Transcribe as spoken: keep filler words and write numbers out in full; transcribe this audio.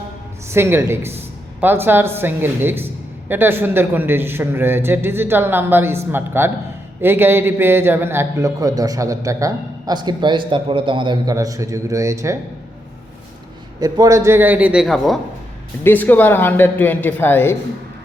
Single disc, Pulsar single disc, এটা সুন্দর condition রয়েছে, digital number, smart card. এই গাড়িটি পেয়ে যাবেন এক লক্ষ দশ হাজার টাকা আস্কিং প্রাইস, তারপরে দামাদামি করার সুযোগ রয়েছে। এরপরে যে গাড়িটি দেখাবো, discover hundred twenty five.